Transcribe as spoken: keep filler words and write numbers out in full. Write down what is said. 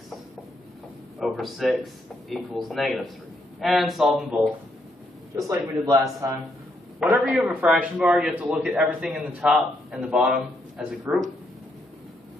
Over six equals negative three. And solve them both, just like we did last time. Whenever you have a fraction bar, you have to look at everything in the top and the bottom as a group.